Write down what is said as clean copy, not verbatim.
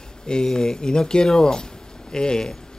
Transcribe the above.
Y no quiero